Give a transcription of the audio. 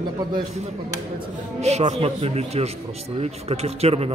Нападаешь ты, нападай на себя. Шахматный мятеж просто. Видите, в каких терминах.